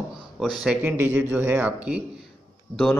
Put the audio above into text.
और second digit जो है आपकी दोनों।